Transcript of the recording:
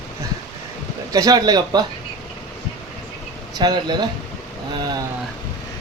कशा वाटल्या गप्पा? छान वाटलं ना? हां.